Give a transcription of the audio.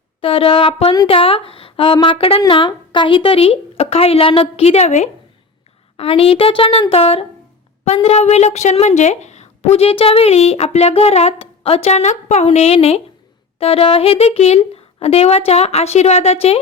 तर आपण त्या माकडांना काहीतरी खायला नक्की द्यावे. आणि त्याच्यानंतर 15वे लक्षण म्हणजे पूजेच्या वेळी आपल्या घरात अचानक पाहुणे येणे. तर हे देखील देवाच्या आशीर्वादाचे.